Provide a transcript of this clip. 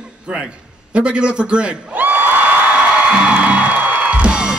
Greg. Everybody give it up for Greg.